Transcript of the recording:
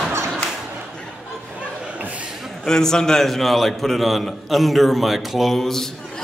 And then sometimes, I like put it on under my clothes.